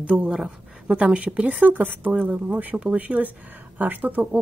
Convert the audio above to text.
долларов. Но там еще пересылка стоила. В общем, получилось что-то.